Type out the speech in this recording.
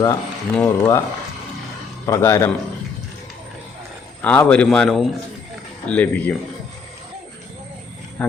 100 രൂപ പ്രകാരം ആ വരുമാനവും ലഭിക്കും.